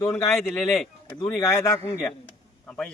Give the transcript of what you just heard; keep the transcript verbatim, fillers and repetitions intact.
दोन गाय दिलेले आहे. दोन्ही गाय दाखवून घ्या.